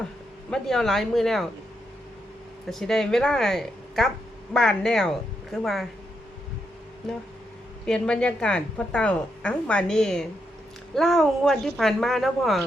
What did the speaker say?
มาเที่ยวหลายมื้อแล้ว ก็สิได้เวลากลับบ้านแล้ว คือว่าเนาะ เปลี่ยนบรรยากาศพ่อเต้า เอ้า บาดนี้ ลาวงวดที่ผ่านมาเนาะพ่อ